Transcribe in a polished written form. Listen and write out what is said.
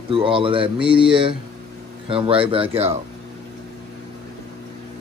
Through all of that media, come right back out.